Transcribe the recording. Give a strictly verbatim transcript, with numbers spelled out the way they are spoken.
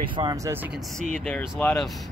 Farms. As you can see, there's a lot of